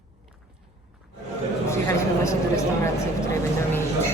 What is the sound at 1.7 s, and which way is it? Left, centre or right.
Speech, centre.